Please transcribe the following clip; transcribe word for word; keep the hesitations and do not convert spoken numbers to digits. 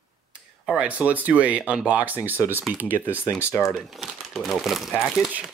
All right, so let's do a unboxing, so to speak, and get this thing started. Go ahead and open up the package.